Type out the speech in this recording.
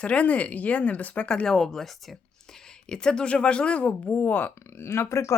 Сирени є небезпека для області. І це дуже важливо, бо, наприклад,